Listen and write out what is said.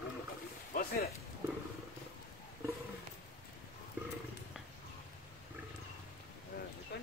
Bosire.